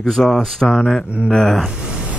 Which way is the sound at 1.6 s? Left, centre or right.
Centre.